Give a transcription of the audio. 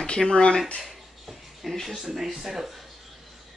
Camera on it, and it's just a nice setup.